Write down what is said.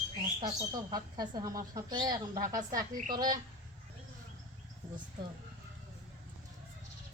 রাস্তা কত ভাত খাইছে আমার সাথে, এখন ঢাকা চাকরি করে বুঝতো।